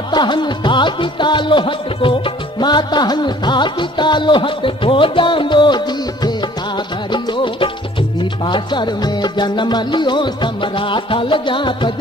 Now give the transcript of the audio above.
हंसा पिता लोहट को, माता हंसा पिता लोहट को, जाम्बो जी थे भरियो। दीपासर में जन्म लियो समराथल जाप।